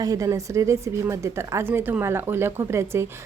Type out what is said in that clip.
आहे धनश्री रेसिपीमध्ये. तर आज मी तुम्हाला ओल्या खोबऱ्याचे.